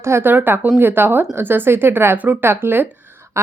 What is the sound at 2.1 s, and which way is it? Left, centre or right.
Speech, right.